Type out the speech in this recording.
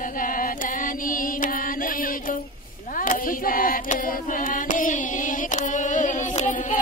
जानी भनेको।